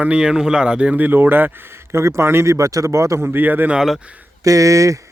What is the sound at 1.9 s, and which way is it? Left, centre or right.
Speech, right.